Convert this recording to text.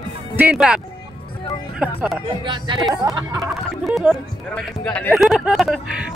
Jean Black. Bungga Challenge. Pero may bungga challenge.